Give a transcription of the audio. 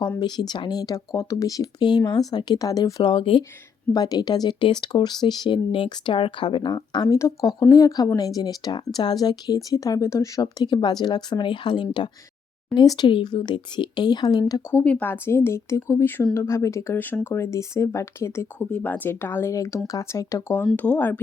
কম বেশি জানি এটা কত বেশি ফেমাস আর কি তাদের ভ্লগে, বাট এটা যে টেস্ট করছে সে নেক্সট আর খাবে না। আমি তো কখনোই আর খাবো না এই জিনিসটা। যা যা খেয়েছি তার ভেতর সব থেকে বাজে লাগছে আমার এই হালিমটা। নেক্সট রিভিউ দিচ্ছি। এই হালিমটা খুবই বাজে, দেখতে খুবই সুন্দরভাবে ডেকোরেশন করে দিছে, বাট খেতে খুবই বাজে। ডালের একদম কাঁচা একটা গন্ধ আর।